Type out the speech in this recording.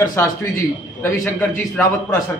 Shastri ji, Ravishankar ji Rawatpura.